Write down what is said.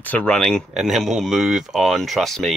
To running, and then we'll move on, trust me.